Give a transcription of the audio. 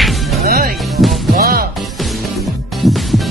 Ay, Ginoo ko.